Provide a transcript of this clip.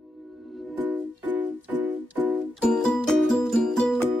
(no speech)